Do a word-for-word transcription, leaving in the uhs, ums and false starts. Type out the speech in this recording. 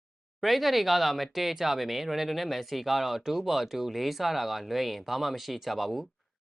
ပရိသတ်တွေကသာမတည့်ကြပေမဲ့ရိုနယ်ဒိုနဲ့မက်ဆီကတော့တူးပေါ်တူးလေးစားတာကလွဲရင်ဘာမှမရှိကြပါဘူး။